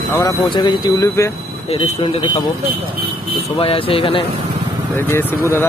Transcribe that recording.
আমরা পৌঁছে গেছি টিউলিপে, এই রেস্টুরেন্টে খাবো। তো সবাই আছে এখানে, এই যে শিবু দাদা।